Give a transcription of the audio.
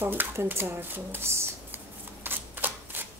Van pentakels.